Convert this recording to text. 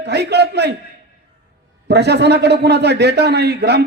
काही कळत नाही. प्रशासनाकडे कुणाचा डेटा नाही. ग्राम.